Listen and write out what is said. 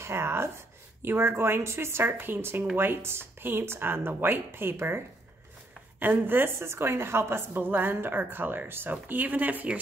Have, you are going to start painting white paint on the white paper, and this is going to help us blend our colors. So even if you're